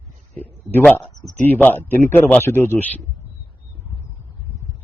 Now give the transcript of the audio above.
Diva Diva Dinkar Vasudev Joshi.